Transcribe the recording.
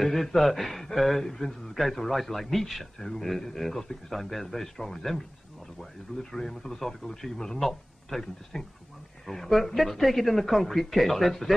It's, for instance, the case of a writer like Nietzsche, to whom, of course, Wittgenstein bears a very strong resemblance in a lot of ways. Literary and philosophical achievements are not totally distinct from one. Well, let's take it in a concrete case.